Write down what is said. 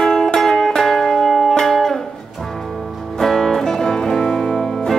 (no speech)